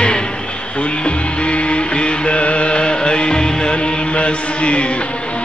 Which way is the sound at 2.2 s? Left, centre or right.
Left.